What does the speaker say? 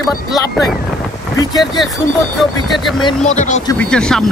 But লাভ নাই। বিচের যে সৌন্দর্য, বিচের যে মেন মজাটা হচ্ছে বিচের সামনে।